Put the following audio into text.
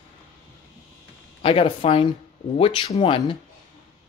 I got to find which one.